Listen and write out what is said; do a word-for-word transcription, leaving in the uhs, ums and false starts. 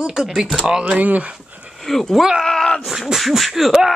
Who could be calling? What?